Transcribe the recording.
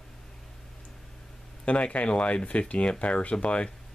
And I kind of lied, 50 amp power supply.